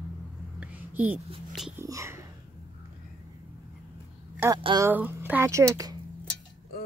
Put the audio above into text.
Uh-oh, Patrick.